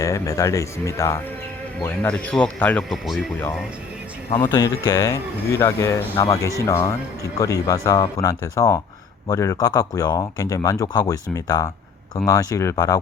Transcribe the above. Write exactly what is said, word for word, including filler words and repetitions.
매달려 있습니다. 뭐 옛날에 추억 달력도 보이고요. 아무튼 이렇게 유일하게 남아 계시는 길거리 이발사 분한테서 머리를 깎았고요. 굉장히 만족하고 있습니다. 건강하시길 바라고.